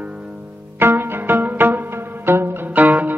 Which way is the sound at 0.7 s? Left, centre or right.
Right.